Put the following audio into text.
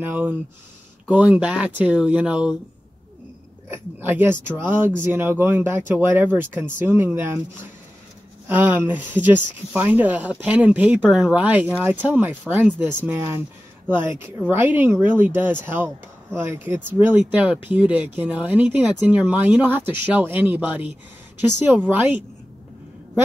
And going back to, I guess drugs, going back to whatever's consuming them. Just find a pen and paper and write. I tell my friends this, man, like, writing really does help. Like, it's really therapeutic, anything that's in your mind, you don't have to show anybody. Just, write.